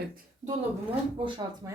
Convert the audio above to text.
Evet, dolabımı boşaltmaya.